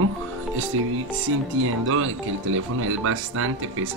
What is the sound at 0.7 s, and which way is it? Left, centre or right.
Speech, right.